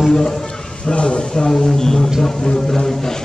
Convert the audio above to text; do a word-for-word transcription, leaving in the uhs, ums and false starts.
យកត្រូវមើលស្រុកមើលព្រៃ។